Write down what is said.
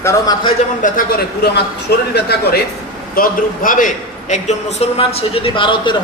কারো মাথায় যেমন ব্যথা করে, পুরো শরীর ব্যথা করে, তদ্রূপভাবে একজন মুসলমান সে যদি ভারতের